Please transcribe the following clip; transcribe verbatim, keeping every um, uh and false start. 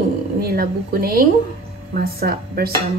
Ni labu kuning masak bersama.